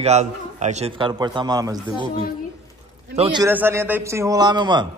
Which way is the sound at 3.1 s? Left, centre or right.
Centre.